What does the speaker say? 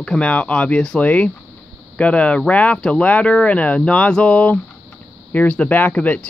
Come out, obviously. Got a raft, a ladder, and a nozzle. Here's the back of it.